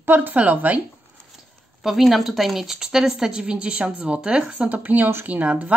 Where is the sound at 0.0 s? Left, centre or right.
Right.